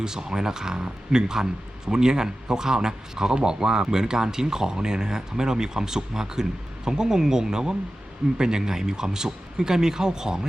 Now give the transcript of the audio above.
อสองในราคา 1,000 สมมตินี้กันคร่าวๆนะเขาก็บอกว่าเหมือนการทิ้งของเนี่ยนะฮะทำให้เรามีความสุขมากขึ้น ผมก็งงๆนะว่ามันเป็นยังไงมีความสุข คือการมีข้าวของ